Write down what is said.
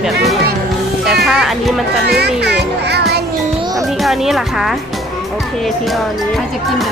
แบบนี้ แต่ถ้าอันนี้มันจะไม่มี เอาอันนี้ น้ำพริกเอาอันนี้เหรอคะ โอเคพี่เอาอันนี้ ใครจะกินแบบ